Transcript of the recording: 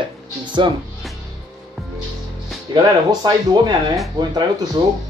Insano. E galera, eu vou sair do Homem-Aranha, vou entrar em outro jogo.